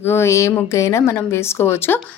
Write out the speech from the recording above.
ఏ ముగ్గు అయినా మనం వేసుకోవచ్చు.